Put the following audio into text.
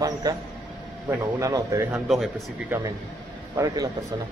Banca, bueno, una no, te dejan dos específicamente, para que las personas